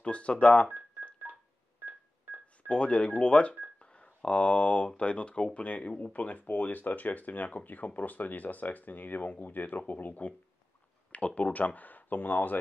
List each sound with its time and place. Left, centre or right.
0.0 s speech: left
1.3 s telephone dialing: right
2.7 s speech: left
11.1 s speech: left